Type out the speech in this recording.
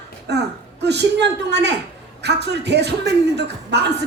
그 10년 동안에 각소리 대선배님도 많습니다.